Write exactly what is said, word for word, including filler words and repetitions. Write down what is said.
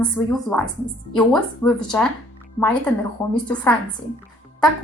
На свою власність. І ось ви вже маєте нерухомість у Франції.